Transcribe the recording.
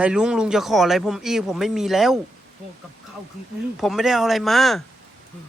ไอ้ลุงลุงจะขออะไรผมอีกผมไม่มีแล้ว พวกกับข้าวเครื่องปรุง ผมไม่ได้เอาอะไรมา